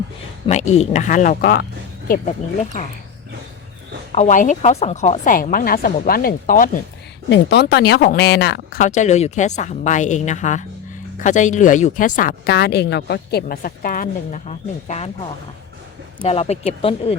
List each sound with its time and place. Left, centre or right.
0.4 s speech: left
4.1 s speech: left
16.2 s speech: left